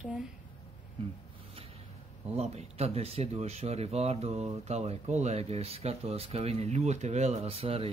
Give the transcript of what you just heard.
Tom. Labi, tad es iedošu arī vārdu tavai kolēģei. Es skatos, ka viņa ļoti vēlās arī.